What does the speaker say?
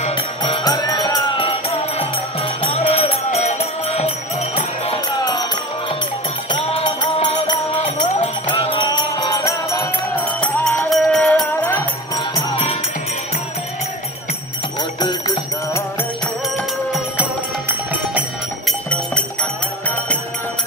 Hare Krishna, Hare Krishna.